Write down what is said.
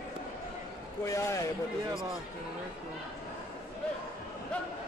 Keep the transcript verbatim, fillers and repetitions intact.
Ko jaja jebote. Jebate, rekao.